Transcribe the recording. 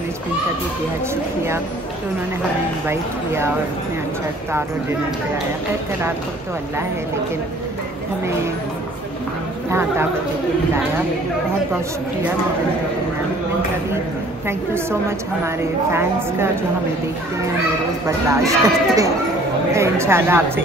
Management का भी बेहद शुक्रिया कि उन्होंने हमें इनवाइट किया और इतने अच्छा इफ्तार और डिनर कराया। खैर करार तो अल्लाह है, लेकिन हमें यहाँ दावत देके बुलाया। बहुत बहुत शुक्रिया मैनेजमेंट का भी। Thank you so much हमारे फैंस का जो हमें देखते हैं, हमें रोज़ बर्दाश्त करते हैं। इंशाअल्लाह आपसे।